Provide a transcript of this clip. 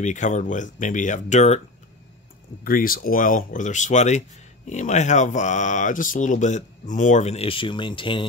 Be covered with, maybe you have dirt, grease, oil, or they're sweaty. You might have just a little bit more of an issue maintaining.